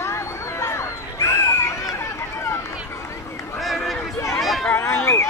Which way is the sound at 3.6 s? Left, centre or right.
Centre.